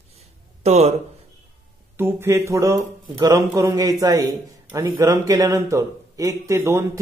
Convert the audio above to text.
तर तूप हे थोडं गरम करून घ्यायचं आहे आणि गरम केल्यानंतर 1 ते 2.